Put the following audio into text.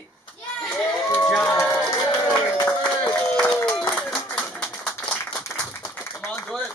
Good job. Come on, do it.